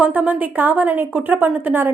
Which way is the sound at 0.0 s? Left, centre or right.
Right.